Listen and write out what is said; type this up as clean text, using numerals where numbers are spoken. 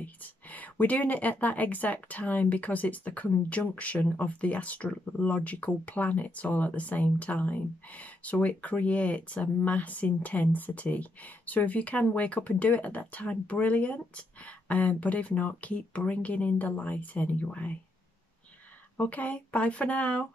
We're doing it at that exact time because it's the conjunction of the astrological planets all at the same time. So it creates a mass intensity. So if you can wake up and do it at that time, brilliant. But if not, keep bringing in the light anyway. Okay, bye for now.